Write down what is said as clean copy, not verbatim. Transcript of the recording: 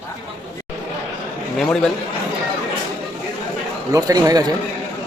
Memorable. Load shedding হয়ে গেছে।